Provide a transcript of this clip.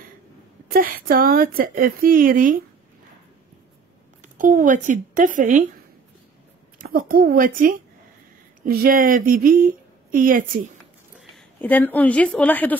تحت تأثير قوة الدفع وقوة الجاذبية. إذا أنجز. ألاحظ.